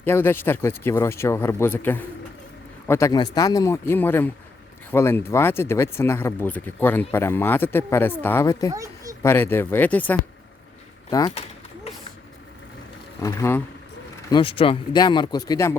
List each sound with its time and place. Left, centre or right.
0.0 s speech: centre
8.7 s a sound: centre
9.2 s speech: centre
11.1 s speech: centre
13.2 s speech: centre